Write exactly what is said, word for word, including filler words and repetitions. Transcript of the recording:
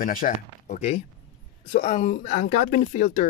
Na siya. Okay? So ang ang cabin filter.